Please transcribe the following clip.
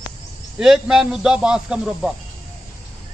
एक मेन मुद्दा बांस का मुरब्बा।